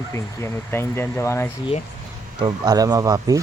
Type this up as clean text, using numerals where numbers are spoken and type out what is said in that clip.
પિંકી, અમે ત્રણ જણ જવાના છીએ. તો અરે મારા ભાભી.